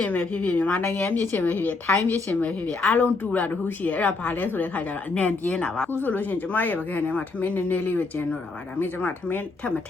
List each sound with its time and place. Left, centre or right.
0.0 s a woman's voice: left
0.8 s a woman's voice: left
5.1 s a woman's voice: left
5.9 s a woman's voice: left